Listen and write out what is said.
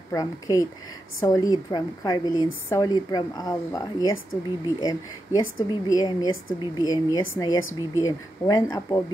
From Kate, solid from Carmelin, solid from Alva, yes to BBM, yes to BBM, yes to BBM, yes na yes BBM, when Apo.